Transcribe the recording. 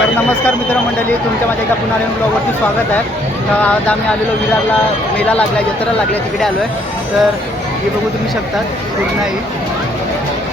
तर नमस्कार मित्रमंडळी, तुमच्या माझ्या एका पुन्हा नवीन ब्लॉगवरती स्वागत आहे. तर आज आम्ही आलेलो विरारला, मेला लागला, जत्रा लागल्या, तिकडे आलो आहे. तर हे बघू तुम्ही शकतात पूर्ण ही.